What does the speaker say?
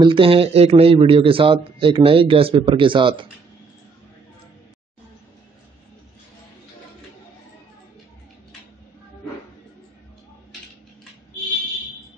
मिलते हैं एक नई वीडियो के साथ, एक नए गैस पेपर के साथ।